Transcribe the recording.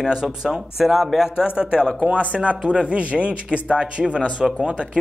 Nessa opção, será aberto esta tela com a assinatura vigente que está ativa na sua conta, que